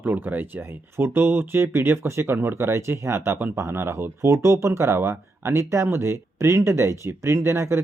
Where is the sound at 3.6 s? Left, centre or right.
Right.